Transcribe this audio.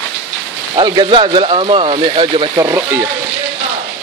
القزاز الامامي حجبت الرؤية.